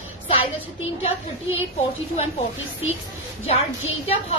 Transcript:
Size আছে তিনটা, 38, 42 and 46। যার যেইটা ভালো।